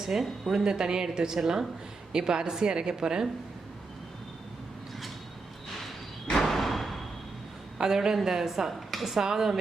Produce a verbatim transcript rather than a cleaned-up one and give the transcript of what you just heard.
உளுந்தை தனியாக எடுத்து வச்சிடலாம். இப்போ அரிசி அரைக்க போகிறேன். அதோட இந்த சா சாதம்.